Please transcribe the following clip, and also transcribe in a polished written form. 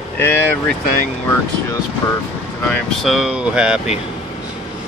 Everything works just perfect, and I am so happy.